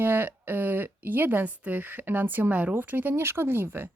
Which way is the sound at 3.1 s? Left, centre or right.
Right.